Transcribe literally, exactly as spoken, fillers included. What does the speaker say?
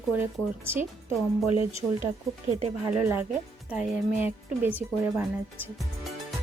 করে করছি। তো অম্বলের ঝোলটা খুব খেতে ভালো লাগে, তাই আমি একটু বেশি করে বানাচ্ছি।